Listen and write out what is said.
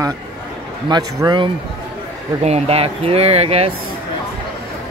Not much room. We're going back here, I guess.